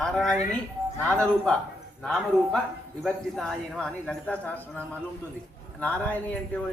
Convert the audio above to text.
నారాయణి నాదరూప నామరూప వివర్జితాయ నమః అని లలితా సహస్రనామాలు ఉంటుంది. నారాయణి అంటే